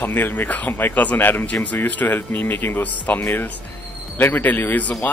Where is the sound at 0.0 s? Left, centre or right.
Left.